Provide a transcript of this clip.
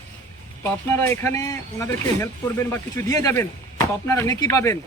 তো আপনারা এখানে ওনাদেরকে হেল্প করবেন বা কিছু দিয়ে যাবেন, তো আপনারা নেকি পাবেন।